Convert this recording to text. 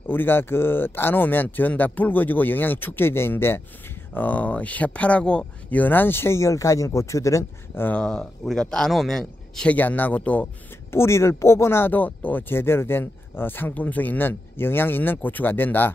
우리가 그 따놓으면 전 다 붉어지고 영양이 축적이 되는데, 새파랗고 연한 색을 가진 고추들은 우리가 따놓으면 색이 안 나고 또 뿌리를 뽑아놔도 또 제대로 된 상품성 있는 영양 있는 고추가 된다.